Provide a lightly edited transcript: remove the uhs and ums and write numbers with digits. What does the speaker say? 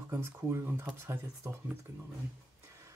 Ganz cool und hab's halt jetzt doch mitgenommen.